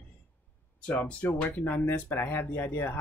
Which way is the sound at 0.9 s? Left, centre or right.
Centre.